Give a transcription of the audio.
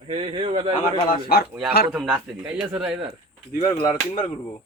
হে হে। আমার পালা সর। ওই প্রথম নাচতে দিছে। কাইলা সরা এবার। দুইবার গুলো আর তিনবার ঘুরবো।